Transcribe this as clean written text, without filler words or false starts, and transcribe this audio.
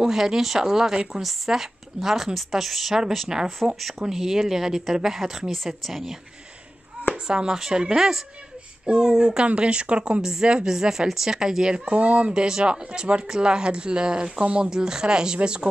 وهذه ان شاء الله غيكون السحب نهار 15 في الشهر باش نعرفوا شكون هي اللي غادي تربح هاد خميسه الثانية. Ça marche البنات، وكنبغي نشكركم بزاف بزاف على الثقة ديالكم. Déjà تبارك الله هاد ال commande الأخرى عجبتكم.